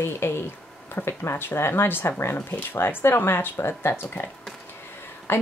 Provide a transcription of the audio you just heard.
A perfect match for that. And I just have random page flags. They don't match, but that's okay. I